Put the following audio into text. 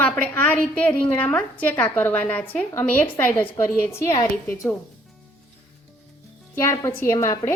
આપણે આ રીતે રીંગણામાં ચેકા કરવાના છે. અમે એક સાઈડ જ કરીએ છીએ આ રીતે, જો. ત્યાર પછી એમાં આપણે